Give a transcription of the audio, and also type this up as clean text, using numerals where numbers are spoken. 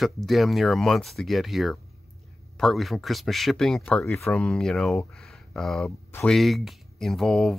Took damn near a month to get here. Partly from Christmas shipping, partly from, you know, plague involved.